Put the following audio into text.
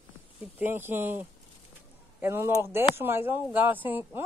Que tem que... É no Nordeste, mas é um lugar assim, uma